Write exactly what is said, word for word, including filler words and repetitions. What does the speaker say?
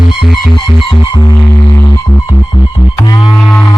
(no speech)